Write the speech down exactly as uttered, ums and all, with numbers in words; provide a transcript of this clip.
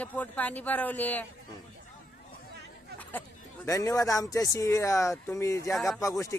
पोट पाणी भरवले. धन्यवाद आमच्याशी अ, तुम्ही ज्या गप्पा गोष्टी.